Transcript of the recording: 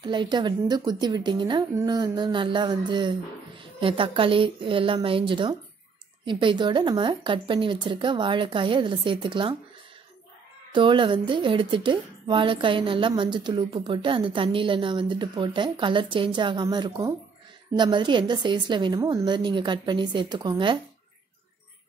லைட்டாக வந்து குத்தி விட்டிங்கன்னா இன்னும் இன்னும் நல்லா வந்து தக்காளி எல்லாம் மயஞ்சிடும். இப்போ இதோட நம்ம கட் பண்ணி வச்சுருக்க வாழைக்காயை இதில் சேர்த்துக்கலாம். தோலை வந்து எடுத்துட்டு வாழைக்காயை நல்லா மஞ்சத்தூள் உப்பு போட்டு அந்த தண்ணியில் நான் வந்துட்டு போட்டேன். கலர் சேஞ்ச் ஆகாமல் இருக்கும். இந்த மாதிரி எந்த சைஸில் வேணுமோ அந்த மாதிரி நீங்கள் கட் பண்ணி சேர்த்துக்கோங்க.